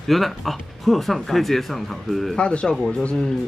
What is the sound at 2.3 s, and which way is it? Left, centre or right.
Speech, left.